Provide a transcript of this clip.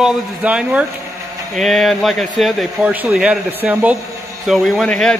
All the design work, and like I said, they partially had it assembled. So we went ahead.